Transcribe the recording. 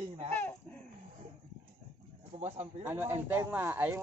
Aku bawa samping. Anu enteng mah aing.